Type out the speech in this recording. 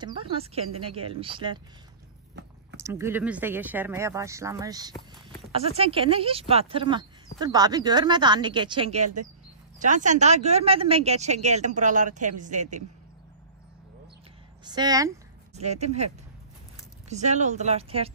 Bak nasıl kendine gelmişler. Gülümüz de yeşermeye başlamış. Azat sen kendini hiç batırma. Dur babi görmedi anne geçen geldi. Can sen daha görmedin, ben geçen geldim buraları temizledim. Sen temizledim hep. Güzel oldular.